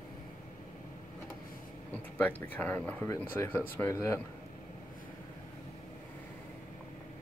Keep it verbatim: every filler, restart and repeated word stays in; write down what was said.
Let's back the current up a bit and see if that smooths out.